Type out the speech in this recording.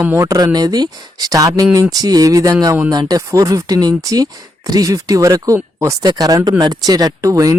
Motor అనేది starting నుంచి ఏ విధంగా ఉందంటే 450 నుంచి 350 వరకు వస్తే కరెంటు నడిచేటట్టు.